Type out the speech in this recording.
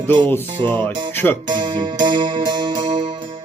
De olsa kök bizim.